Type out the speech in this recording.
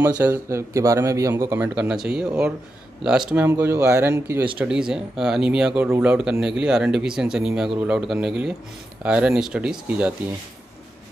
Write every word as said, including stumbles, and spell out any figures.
Sales के बारे में भी हमको कमेंट करना चाहिए। और लास्ट में हमको जो आयरन की जो स्टडीज़ हैं, अनीमिया को रूल आउट करने के लिए, iron deficiency anaemia को रूल आउट करने के लिए आयरन स्टडीज़ की जाती हैं।